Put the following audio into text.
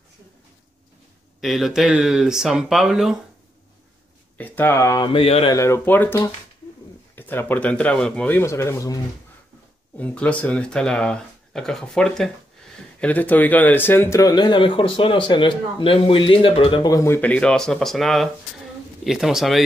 El Hotel San Pablo está a media hora del aeropuerto. Está la puerta de entrada, bueno, como vimos, acá tenemos un closet donde está la caja fuerte. El hotel está ubicado en el centro, no es la mejor zona, o sea, no es muy linda, pero tampoco es muy peligrosa, no pasa nada. Y estamos a media